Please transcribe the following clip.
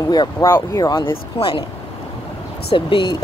We are brought here on this planet to be